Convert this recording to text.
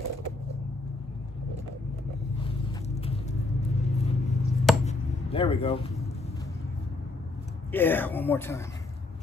There we go. Yeah, one more time.